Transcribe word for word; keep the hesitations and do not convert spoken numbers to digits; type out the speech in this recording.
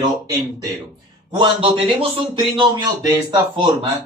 Entero. Cuando tenemos un trinomio de esta forma,